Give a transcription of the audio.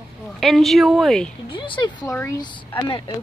Enjoy. Did you just say flurries? I meant.